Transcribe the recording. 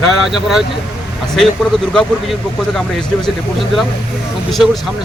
আয়োজন করা হয়েছে। আর সেই উপলক্ষে দুর্গাপুর বিজেপির পক্ষ থেকে আমরা এসডিওসি ডেপুটেশন দিলাম এবং বিষয়গুলো সামনে।